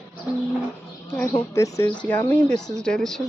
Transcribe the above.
I hope this is yummy, this is delicious.